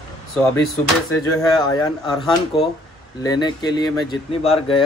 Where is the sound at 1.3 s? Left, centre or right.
Centre.